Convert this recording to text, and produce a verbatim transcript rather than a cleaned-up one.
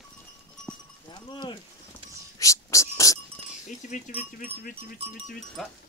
Yağmur. Bitti bitti bitti bitti bitti bitti bitti bitti.